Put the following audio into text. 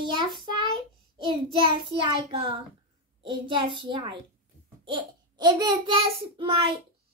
Left side is just like it is just my.